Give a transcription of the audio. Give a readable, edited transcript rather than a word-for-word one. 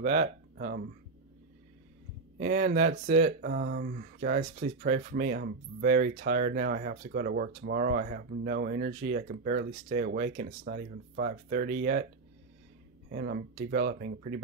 That. And that's it. Guys, please pray for me. I'm very tired now. I have to go to work tomorrow. I have no energy. I can barely stay awake, and it's not even 5:30 yet. And I'm developing pretty